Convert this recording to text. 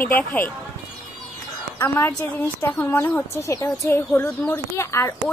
দেখাই, আমার যে জিনিসটা এখন মনে হচ্ছে সেটা হচ্ছে এই হলুদ মুরগি আর।